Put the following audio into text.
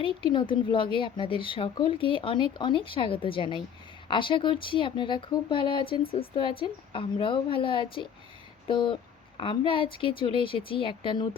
আরেকটি নতুন ভ্লগে আপনাদের সকলকে অনেক অনেক স্বাগত জানাই। আশা করছি আপনারা খুব ভালো আছেন, সুস্থ আছেন, আমরাও ভালো আছি। তো আমরা আজকে চলে এসেছি একটা নতুন।